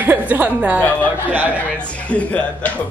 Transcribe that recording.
Have done that. Yeah, lucky I didn't even see that though.